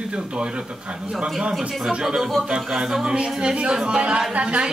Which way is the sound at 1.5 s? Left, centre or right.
Centre.